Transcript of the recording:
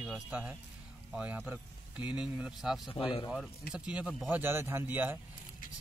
व्यवस्था है और यहाँ पर क्लीनिंग मतलब साफ़ सफाई और इन सब चीज़ों पर बहुत ज़्यादा ध्यान दिया है।